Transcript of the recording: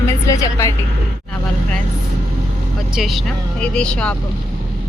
కామెంట్స్లో చెప్పండి. నా వాళ్ళ ఫ్రెండ్స్ వచ్చేసినాం. ఇది షాపు.